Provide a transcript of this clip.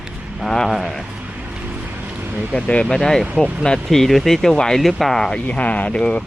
นี่ก็เดินมาได้ 6 นาทีดูซิจะไหวหรือเปล่าอีห่าดู